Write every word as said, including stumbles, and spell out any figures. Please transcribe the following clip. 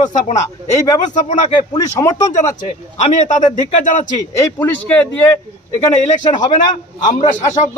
ব্যবস্থাপনা, এই ব্যবস্থাপনাকে পুলিশ সমর্থন জানাচ্ছে। আমি তাদের ধিক্কার জানাচ্ছি। এই পুলিশকে দিয়ে এখানে ইলেকশন হবে না। আমরা শাসক।